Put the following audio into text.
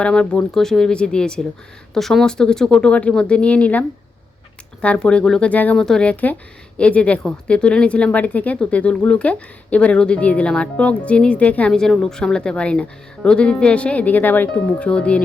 আমার বোনকেও শিমের বিচি দিয়েছিল। তো সমস্ত কিছু কৌটোকাটির মধ্যে নিয়ে নিলাম। তারপরে এগুলোকে জায়গা মতো রেখে এই যে দেখো তেঁতুল এনেছিলাম বাড়ি থেকে, তো তেঁতুলগুলোকে এবারে রোদে দিয়ে দিলাম। আর টক জিনিস দেখে আমি যেন লোভ সামলাতে পারি না, রোদে দিতে এসে এদিকে আবার একটু মুখেও দিয়ে।